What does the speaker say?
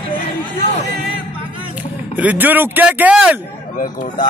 रिज्जू रुक के खेल। अबे कोटा।